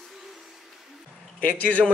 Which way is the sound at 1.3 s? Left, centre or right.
Left.